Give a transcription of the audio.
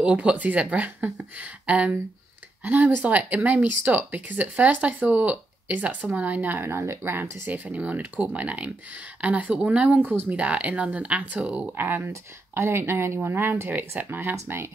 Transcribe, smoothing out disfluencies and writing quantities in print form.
Or Pottsie Zebra. And I was like, it made me stop because at first I thought, is that someone I know? And I looked round to see if anyone had called my name. And I thought, well, no one calls me that in London at all. And I don't know anyone round here except my housemate.